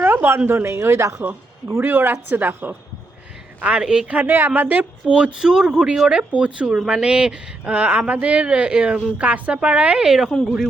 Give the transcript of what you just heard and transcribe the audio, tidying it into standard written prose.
বন্ধ নেই। ওই দেখো ঘুড়ি ওড়াচ্ছে দেখো। আর এখানে আমাদের প্রচুর ঘুড়ি ওড়ে, প্রচুর, মানে আমাদের কাঁচরাপাড়ায় এরকম ঘুড়ি।